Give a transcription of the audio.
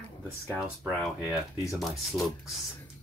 The Scouse brow here. These are my slugs.